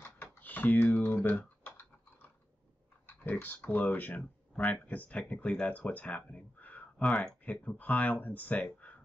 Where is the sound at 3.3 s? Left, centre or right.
Left.